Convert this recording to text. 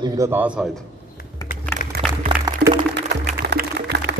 Wieder da seid.